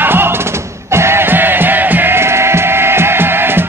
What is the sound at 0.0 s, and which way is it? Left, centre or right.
Music, right.